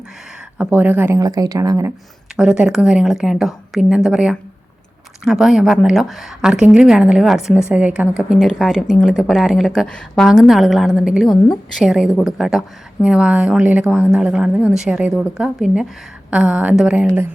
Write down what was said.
അപ്പോൾ ഓരോ കാര്യങ്ങളൊക്കെ ആയിട്ടാണ് അങ്ങനെ ഓരോ തിരക്കും കാര്യങ്ങളൊക്കെ കേട്ടോ. പിന്നെന്താ പറയുക, അപ്പോൾ ഞാൻ പറഞ്ഞല്ലോ ആർക്കെങ്കിലും വേണമെന്നുണ്ടെങ്കിൽ വാട്സപ്പ് മെസ്സേജ് അയക്കാൻ നോക്കുക. പിന്നെ ഒരു കാര്യം, നിങ്ങളിതേപോലെ ആരെങ്കിലുമൊക്കെ വാങ്ങുന്ന ആളുകളാണെന്നുണ്ടെങ്കിൽ ഒന്ന് ഷെയർ ചെയ്ത് കൊടുക്കുക കേട്ടോ. ഇങ്ങനെ ഓൺലൈനിലൊക്കെ വാങ്ങുന്ന ആളുകളാണെന്നുണ്ടെങ്കിൽ ഒന്ന് ഷെയർ ചെയ്ത് കൊടുക്കുക. പിന്നെ എന്താ പറയാനുള്ളത്?